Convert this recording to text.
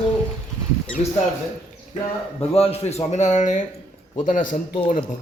વિસ્તાર છે, ત્યાં ભગવાન શ્રી સ્વામિનારાયણે પોતાના સંતો અને ભક્તો.